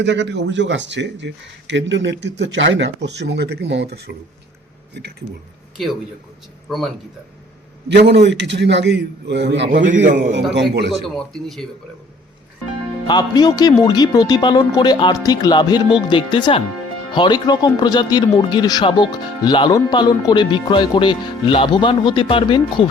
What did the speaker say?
জায়গা থেকে অভিযোগ আসছে যে কেন্দ্রীয় নেতৃত্ব চায় না পশ্চিমবঙ্গ থেকে মমতা স্বরূপ, এটা কি বলবেন? কে অভিযোগ করছে? প্রমাণ কি তার? যেমন ওই কিছুদিন আগেই আপনাদেরই তার গং বলেছে। ব্যক্তিগত মত, তিনি সেই ব্যাপারে বলবেন। আপনিও কি মুরগি প্রতিপালন করে আর্থিক লাভের মুখ দেখতে চান? হরেক রকম প্রজাতির মুরগির শাবক লালন পালন করে বিক্রয় করে লাভবান হতে পারবেন খুব।